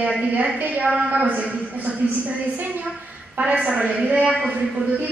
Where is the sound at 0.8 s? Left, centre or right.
Right.